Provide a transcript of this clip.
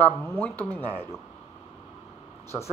Muito minério. Se você